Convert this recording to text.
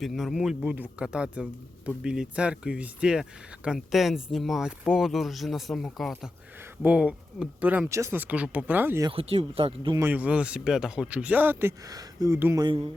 Нормуль, буду кататися по Білій Церкві, везде, контент знімати, подорожі на самокатах. Бо от прям чесно скажу по правді, я хотів так, думаю, велосипеда хочу взяти. Думаю,